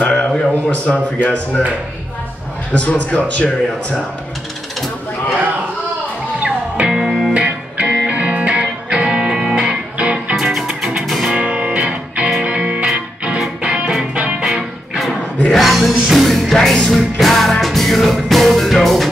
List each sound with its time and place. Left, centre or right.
0.0 s a sound: centre
0.4 s a man's voice: centre
2.7 s a man's voice: left
6.4 s music: centre
7.3 s music: right
10.4 s music: centre
11.3 s music: right
14.5 s music: centre